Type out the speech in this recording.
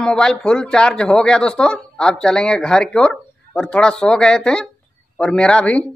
Mobile full charge हो गया दोस्तों, अब चलेंगे घर की ओर। और थोड़ा सो गए थे और मेरा भी।